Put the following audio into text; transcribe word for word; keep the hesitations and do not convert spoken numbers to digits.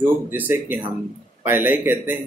जो जिसे कि हम पाइलाई कहते हैं।